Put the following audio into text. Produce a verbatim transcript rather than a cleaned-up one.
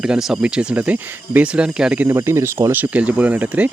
కానీ సబ్మిట్ చేసినట్టయితే based on కేటగిరీని బట్టి మీరు స్కాలర్షిప్కి ఎలిజిబుల్ అయినట్టయితే.